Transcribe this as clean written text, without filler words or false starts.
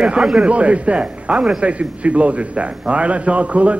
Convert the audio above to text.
She blows her stack. I'm going to say she blows her stack. All right, let's all cool it.